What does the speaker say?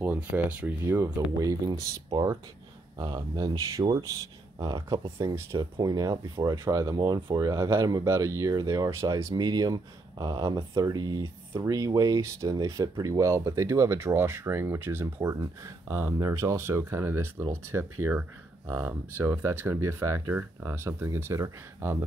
And fast review of the Waving Spark men's shorts. A couple things to point out before I try them on for you. I've had them about a year. They are size medium. I'm a 33 waist and they fit pretty well, but they do have a drawstring, which is important. There's also kind of this little tip here. So if that's going to be a factor, something to consider. The